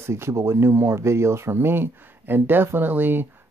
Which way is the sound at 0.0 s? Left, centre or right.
Right.